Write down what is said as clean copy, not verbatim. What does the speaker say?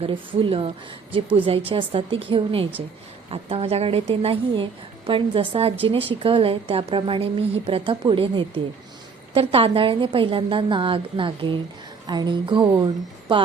वगैरे फुलं जी पूजायची असतात ती घेऊन यायचे. आता माझ्याकडे ते नाही आहे, पण जसं आजीने शिकवलं आहे त्याप्रमाणे मी ही प्रथा पुढे नेते. तर तांदळाने पहिल्यांदा नाग, नागिण आणि घोण.